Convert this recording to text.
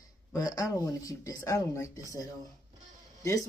But I don't want to keep this. I don't like this at all. This